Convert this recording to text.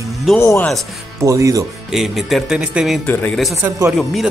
No has podido meterte en este evento y regresa al santuario, mira.